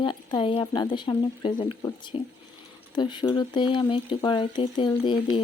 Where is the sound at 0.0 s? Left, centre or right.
Centre.